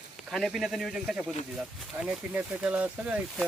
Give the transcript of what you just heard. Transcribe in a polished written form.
खाण्यापिण्याचं नियोजन कशा पद्धतीचं असतं? खाण्यापिण्याचं त्याला सगळं.